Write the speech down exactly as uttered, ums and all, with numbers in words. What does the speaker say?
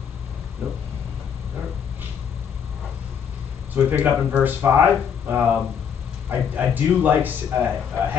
Nope. All right. So we pick it up in verse five. Um, I, I do like uh, uh,